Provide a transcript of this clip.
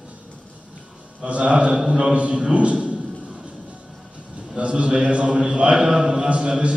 Was er hat, er hat unglaublich viel Blut. Das müssen wir jetzt auch nicht weiter, ein ganz klein bisschen.